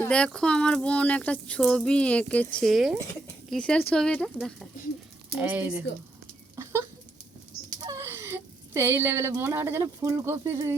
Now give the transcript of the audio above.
দেখো আমার বোন একটা ছবি এঁকেছে। কিসের ছবি এটা দেখা? এই দেখো, সেই লেভেলে মনে হয় যেন ফুলকপির।